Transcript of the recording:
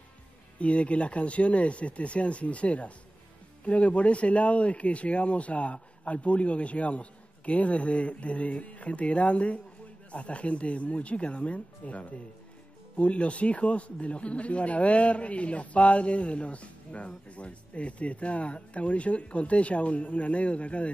Y de que las canciones sean sinceras. Creo que por ese lado es que llegamos al público que llegamos, que es desde gente grande hasta gente muy chica también. Claro. Los hijos de los que nos iban a ver y los padres de los... Claro, está bueno. Yo conté ya una anécdota acá de